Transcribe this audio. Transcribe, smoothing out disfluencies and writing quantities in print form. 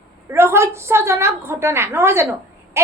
ৰহস্যজনক ঘটনা, নহয় জানো?